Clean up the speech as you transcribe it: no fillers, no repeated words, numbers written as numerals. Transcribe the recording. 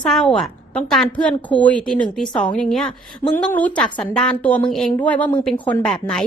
ร้าอ่ะ ต้องการเพื่อนคุยตีหนึ่งตีสองอย่างเงี้ย มึงต้องรู้จักสันดานตัวมึงเองด้วยว่ามึงเป็นคนแบบไหน